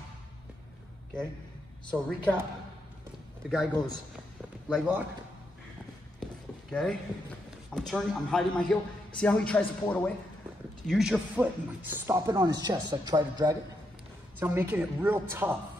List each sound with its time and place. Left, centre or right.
1.9 s a man's voice: centre
3.4 s a man's voice: centre
6.7 s a man's voice: centre